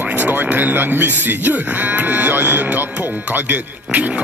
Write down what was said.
Vybz Kartel and Missy. Yeah. Player hater punk I get kick.